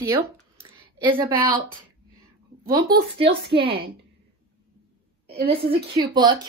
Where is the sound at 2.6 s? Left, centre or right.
Centre.